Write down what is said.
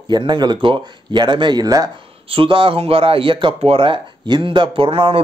எண்ணங்களுக்கோ இடமே இல்லை. சுதா கொங்கரா இயக்க போகிற இந்த புறநானூறு.